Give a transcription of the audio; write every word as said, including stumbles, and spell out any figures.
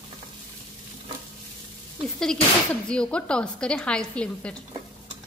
इस तरीके से सब्जियों को टॉस करें हाई फ्लेम पर।